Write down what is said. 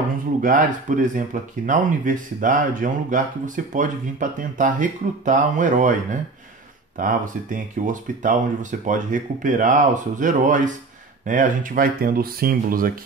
Alguns lugares, por exemplo, aqui na universidade, é um lugar que você pode vir para tentar recrutar um herói, né? Tá? Você tem aqui o hospital onde você pode recuperar os seus heróis, né? A gente vai tendo os símbolos aqui.